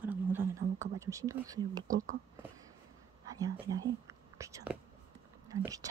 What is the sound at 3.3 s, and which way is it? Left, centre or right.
Speech, centre.